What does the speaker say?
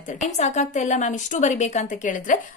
Time ಸಾಕಾಗ್ತಾ ಇಲ್ಲ ma'am, ಇಷ್ಟು ಬರಿಬೇಕಂತ ಕೇಳಿದ್ರೆ.